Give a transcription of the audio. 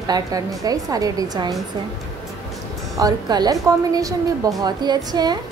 Pattern है, कई सारे डिजाइन्स हैं और कलर कॉम्बिनेशन भी बहुत ही अच्छे हैं।